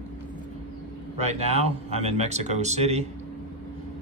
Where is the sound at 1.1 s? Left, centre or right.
Centre.